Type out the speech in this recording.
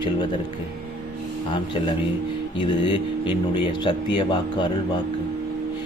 செல்வதற்கு. ஆம் செல்லமே, இது என்னுடைய சத்திய வாக்கு, அருள் வாக்கு.